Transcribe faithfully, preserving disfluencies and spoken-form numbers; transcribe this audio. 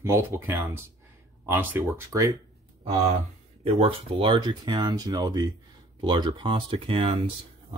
Multiple cans. Honestly, it works great. Uh, it works with the larger cans, you know, the, the larger pasta cans.